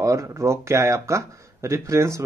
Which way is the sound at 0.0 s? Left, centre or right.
Right.